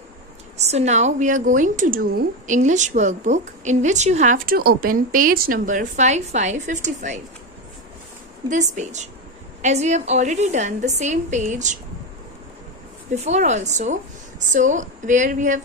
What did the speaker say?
So now we are going to do English workbook in which you have to open page number 5555. This page. As we have already done the same page before also, so where we have